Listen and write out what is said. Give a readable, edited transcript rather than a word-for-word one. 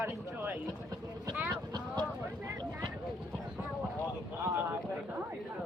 Enjoy.